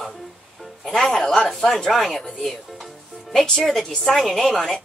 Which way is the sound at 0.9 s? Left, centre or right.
Centre.